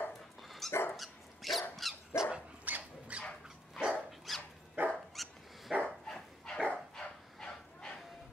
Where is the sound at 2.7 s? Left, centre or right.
Right.